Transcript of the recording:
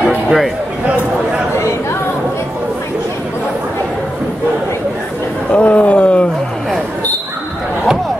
Great.